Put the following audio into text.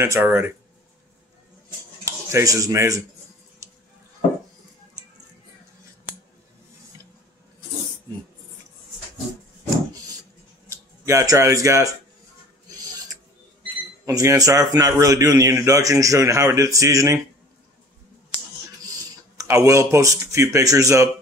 Minutes already. Taste is amazing. Gotta try these guys. Once again, sorry for not really doing the introduction, showing you how I did the seasoning. I will post a few pictures up.